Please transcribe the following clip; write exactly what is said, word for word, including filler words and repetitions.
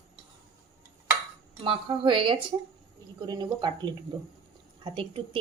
মাখা হয়ে গেছে, তৈরি করে নেব কাটলেটগুলো। হাতে একটু।